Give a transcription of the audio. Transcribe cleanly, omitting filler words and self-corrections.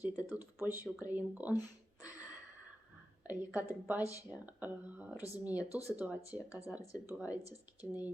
Зустріти тут в Польщі українку, яка тим паче розуміє ту ситуацію, яка зараз відбувається, скільки в неї.